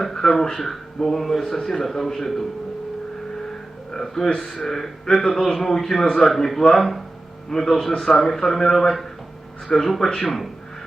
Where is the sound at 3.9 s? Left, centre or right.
Centre.